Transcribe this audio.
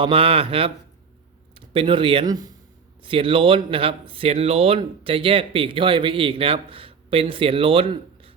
ต่อมานะครับ เป็นเหรียญ เสียนโล้นนะครับ เสียนโล้นจะแยกปีกย่อยไปอีกนะครับ เป็นเสียนโล้น